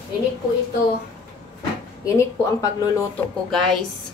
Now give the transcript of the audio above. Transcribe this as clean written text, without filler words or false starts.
Unique po ito. Unique po ang pagluluto ko, guys.